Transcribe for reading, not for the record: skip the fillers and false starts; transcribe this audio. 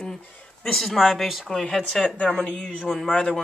And this is my basically headset that I'm going to use when my other one.